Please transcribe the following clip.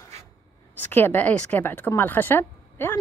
سكيبه، اي سكيبه عندكم مال خشب. يعني.